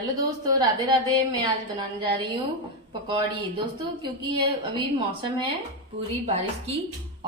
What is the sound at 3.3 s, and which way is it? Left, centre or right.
A woman's voice, centre.